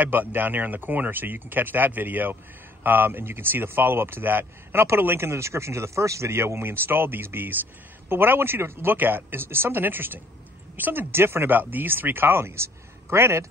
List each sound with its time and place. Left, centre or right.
0.0 s speech: right